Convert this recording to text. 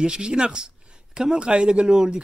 شي ناقص. كما القاعدة قال له.